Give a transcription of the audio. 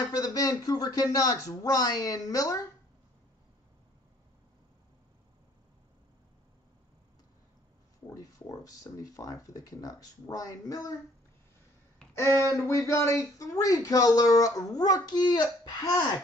For the Vancouver Canucks, Ryan Miller. 44 of 75 for the Canucks, Ryan Miller. And we've got a three-color rookie patch.